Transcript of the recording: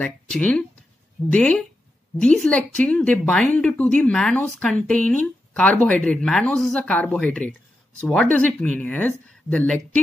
Lectin, these lectin, they bind to the mannose containing carbohydrate. Mannose is a carbohydrate. So what does it mean is the lectin